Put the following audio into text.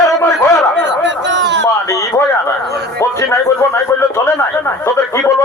মারি ভয়ারা, মারি ভয়ারা। বলছি নাই বলবো, নাই বললে চলে নাই। তোদের কি বলবো?